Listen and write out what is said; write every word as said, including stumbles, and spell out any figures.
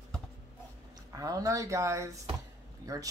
I don't know, you guys. Your